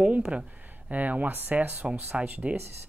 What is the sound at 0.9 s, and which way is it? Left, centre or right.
Speech, right.